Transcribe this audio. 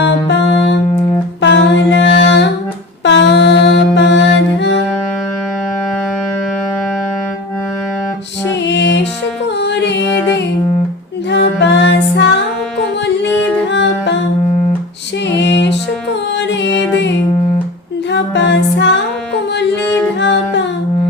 পা পালা পা পা ধা। শেষ করে দে ধা পা সা কোমল নি ধা পা, শেষ করে দে ধা পা সা কোমল নি ধা পা।